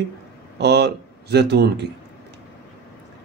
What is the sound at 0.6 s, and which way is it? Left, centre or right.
Speech, right.